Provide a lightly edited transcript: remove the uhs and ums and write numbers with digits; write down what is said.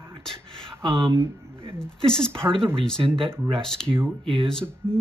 This is part of the reason that rescue is